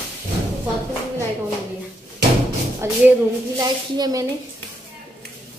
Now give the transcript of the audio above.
Bathroom की भी light on हो गई है। और ये रूम की लाइट की है मैंने।